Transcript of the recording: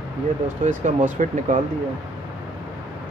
ये दोस्तों इसका मॉसफेट निकाल दिया।